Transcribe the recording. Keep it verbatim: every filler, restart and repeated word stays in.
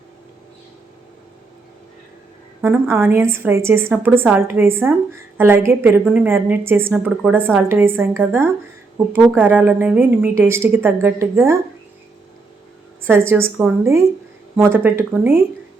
మనం onions fry చేసినప్పుడు salt వేసాం, అలాగే పెరుగుని మ్యారినేట్ చేసినప్పుడు కూడా సాల్ట్ వేసాం కదా. ఉప్పు కారాలు అనేవి మీ టేస్ట్కి తగ్గట్టుగా సరిచూసుకోండి. మూత పెట్టుకుని.